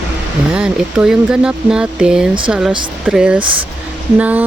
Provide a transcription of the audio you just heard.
Yan, ito yung ganap natin sa alas 3 na.